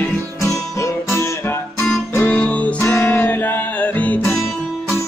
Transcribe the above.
Tornerà, cos'è la vita?